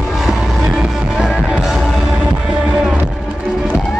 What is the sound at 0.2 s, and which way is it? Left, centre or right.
Music, centre.